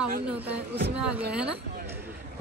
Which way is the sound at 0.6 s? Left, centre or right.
Right.